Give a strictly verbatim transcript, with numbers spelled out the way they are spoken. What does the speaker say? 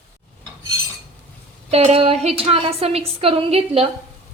तर हे छान असं मिक्स करून घेतलं.